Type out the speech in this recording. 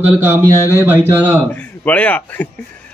कल काम ही आएगा ये भाईचारा। बढ़िया।